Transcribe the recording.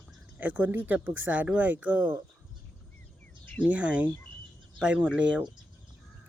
ไอ้คนที่จะปรึกษาด้วยก็ หนีหาย ไปหมดแล้ว